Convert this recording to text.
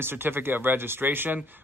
Certificate of registration.